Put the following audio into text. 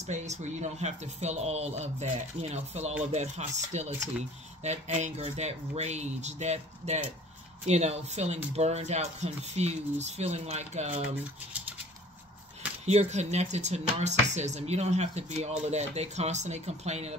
Space where you don't have to feel all of that, you know, feel all of that hostility, that anger, that rage, that, you know, feeling burned out, confused, feeling like you're connected to narcissism. You don't have to be all of that. They constantly complaining.